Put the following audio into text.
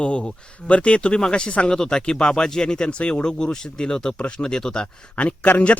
हो हो बरं, ते तुम्ही मगाशी सांगत होता की बाबाजी आणि त्यांचं एवढं गुरु दिलं होतं, प्रश्न देत होता आणि करंजात.